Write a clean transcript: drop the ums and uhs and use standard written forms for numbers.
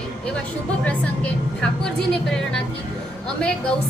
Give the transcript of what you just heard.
એવા શુભ પ્રસંગે ઠાકોરજીની પ્રેરણાથી અમે ગૌ.